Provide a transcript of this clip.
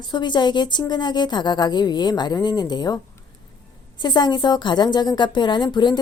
소비자에게 친근하게 다가가기 위해 마련했는데요. 세상에서 가장 작은 카페라는 브랜드.